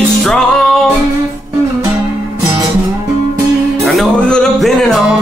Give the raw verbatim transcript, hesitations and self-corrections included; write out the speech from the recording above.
Strong. I know you're depending on.